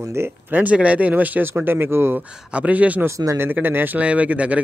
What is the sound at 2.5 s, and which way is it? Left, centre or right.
Speech, right.